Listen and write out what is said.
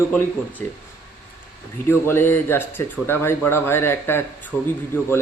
কলই করছে। ভিডিও কলে জাস্ট ছোটা ভাই বড়া ভাইয়ের একটা ছবি ভিডিও কলে।